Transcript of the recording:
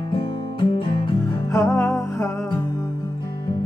Ha ha.